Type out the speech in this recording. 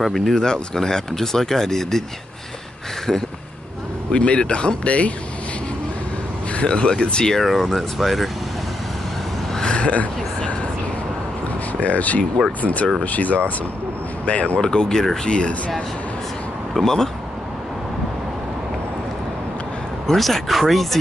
Probably knew that was going to happen just like I did, didn't you? We made it to hump day. Look at Sierra on that spider. Yeah, she works in service. She's awesome. Man, what a go-getter she is. Yeah, she is. But Mama? Where's that crazy